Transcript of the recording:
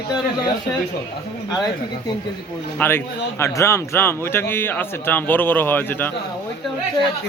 এটা ওজন আছে 2.5 থেকে 3 কেজি পর্যন্ত। আর ড্রাম ওইটা কি আছে? ড্রাম বড় বড় হয় যেটা? ওইটা হচ্ছে।